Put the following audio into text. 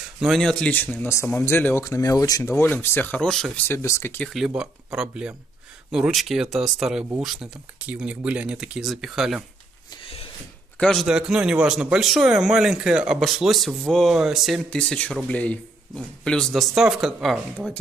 Но они отличные на самом деле, окнами я очень доволен, все хорошие, все без каких-либо проблем. Ну, ручки это старые бэушные, там какие у них были, они такие запихали. Каждое окно, неважно, большое, маленькое, обошлось в 7000 рублей. Плюс доставка. Давайте.